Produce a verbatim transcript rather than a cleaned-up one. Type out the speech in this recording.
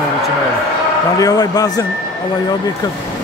Moguće najave. Da li je ovaj bazen, ovaj objekat